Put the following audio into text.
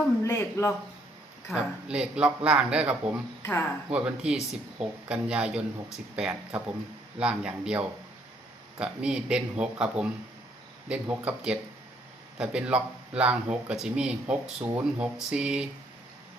เลขล็อกค่ะ ครับเลขล็อกล่างได้อครับผม ค่ะ งวดวันที่ 16 กันยายน 68 ครับผมล่างอย่างเดียว ก็มีเด่น 6 ครับผม เด่น 6 กับ 7 ถ้าเป็นล็อกล่าง 6 ก็จะมี 60 64